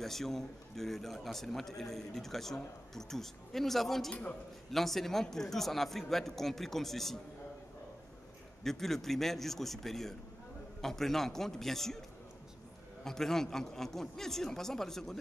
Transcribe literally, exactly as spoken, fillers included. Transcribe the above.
De l'enseignement et l'éducation pour tous. Et nous avons dit, l'enseignement pour tous en Afrique doit être compris comme ceci, depuis le primaire jusqu'au supérieur, en prenant en compte, bien sûr, en prenant en, en compte, bien sûr, en passant par le secondaire.